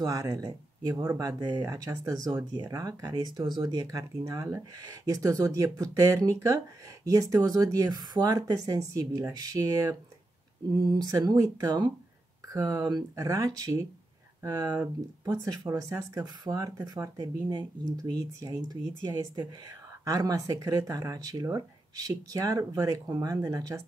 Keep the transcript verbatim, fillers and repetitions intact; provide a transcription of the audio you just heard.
Soarele. E vorba de această zodie Rac, care este o zodie cardinală, este o zodie puternică, este o zodie foarte sensibilă și să nu uităm că racii uh, pot să-și folosească foarte, foarte bine intuiția. Intuiția este arma secretă a racilor și chiar vă recomand în această